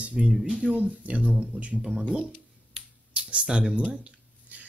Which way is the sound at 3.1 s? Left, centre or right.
Right.